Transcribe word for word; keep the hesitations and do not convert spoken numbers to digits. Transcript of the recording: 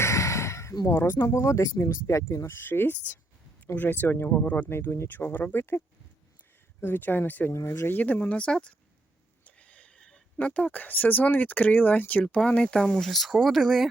Морозно було, десь мінус п'ять, мінус шість. Уже сьогодні в огород не йду нічого робити. Звичайно, сьогодні ми вже їдемо назад. Ну так, сезон відкрила, тюльпани там уже сходили.